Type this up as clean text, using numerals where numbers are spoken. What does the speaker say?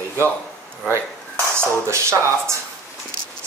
There you go. Alright, so the shaft.